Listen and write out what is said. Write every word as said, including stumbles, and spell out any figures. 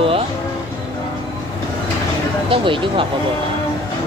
Các vị chư Phật và Bồ Tát.